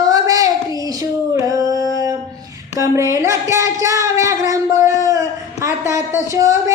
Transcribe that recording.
शोभे त्रिशूळ, कमरेला त्याच्या व्याघ्रांबळ, हातात शोभे.